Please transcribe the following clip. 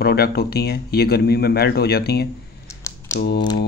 Product होती हैं, ये गर्मी में मेल्ट हो जाती हैं। तो।